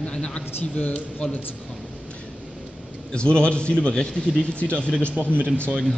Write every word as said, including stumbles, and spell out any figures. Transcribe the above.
In eine aktive Rolle zu kommen. Es wurde heute viel über rechtliche Defizite auch wieder gesprochen mit dem Zeugen.